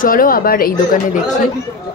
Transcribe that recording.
চলো আবার এই দোকানে দেখি।